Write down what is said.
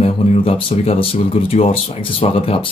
मैं हूं अनिरुद्ध, आप सभी का the civil गुरुजी और स्वैग से स्वागत है आप।